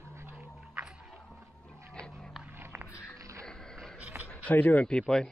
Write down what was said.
How you doing, Pepoy?